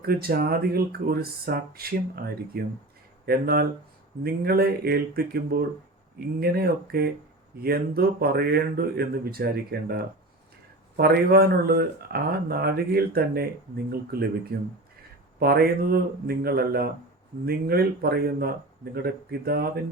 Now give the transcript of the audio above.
ജാതികൾക്ക് ഒരു സാക്ഷ്യം ആയിരിക്കും. എന്നാൽ നിങ്ങളെ ഏൽപ്പിക്കുമ്പോൾ ഇങ്ങനെയൊക്കെ എന്തോ പറയേണ്ടു എന്ന് വിചാരിക്കേണ്ട. പറയുവാനുള്ളത് ആ നാഴികയിൽ തന്നെ നിങ്ങൾക്ക് ലഭിക്കും. പറയുന്നത് നിങ്ങളല്ല, നിങ്ങളിൽ പറയുന്ന നിങ്ങളുടെ പിതാവിന്റെ.